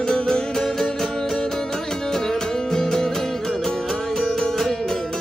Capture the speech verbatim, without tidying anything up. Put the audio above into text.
(no speech)